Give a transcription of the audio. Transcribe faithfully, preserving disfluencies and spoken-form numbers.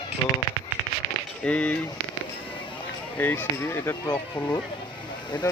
তো এই এই সিঁড়ি, এটা টপ ফ্লোর। এটা।